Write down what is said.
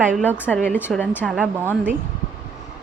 లైవ్లో ఒకసారి వెళ్ళి చూడండి, చాలా బాగుంది.